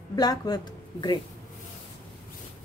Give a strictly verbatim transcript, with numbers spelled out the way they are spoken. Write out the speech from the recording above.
Black with grey.